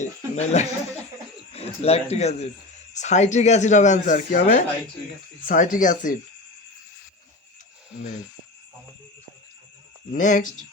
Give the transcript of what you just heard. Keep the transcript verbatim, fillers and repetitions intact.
Lactic acid. Citric acid হবে answer. কি হবে? Citric acid. Next.